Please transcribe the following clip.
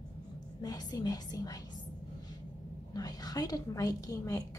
Messy, messy mice. Now, how did Mikey make